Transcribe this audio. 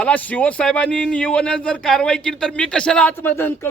मला शिवसाहेबांनी येऊन जर कारवाई केली तर मी कशाला आत्मदहन करू?